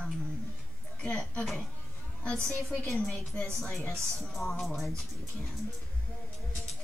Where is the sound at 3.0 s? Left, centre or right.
Centre.